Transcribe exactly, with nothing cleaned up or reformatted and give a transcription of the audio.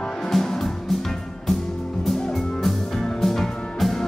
(no speech)